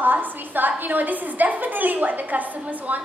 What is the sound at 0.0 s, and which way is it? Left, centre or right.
A woman's voice, right.